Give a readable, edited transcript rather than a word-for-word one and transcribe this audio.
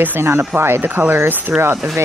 Obviously not applied. The color is throughout the vase.